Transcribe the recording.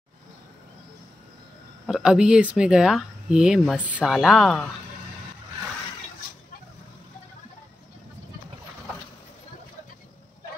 और अभी ये इसमें गया ये मसाला।